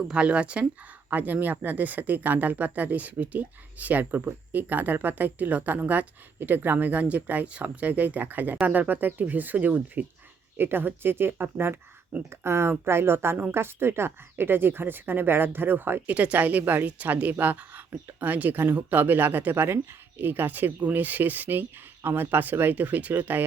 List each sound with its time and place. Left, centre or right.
0.1 s a woman's voice: centre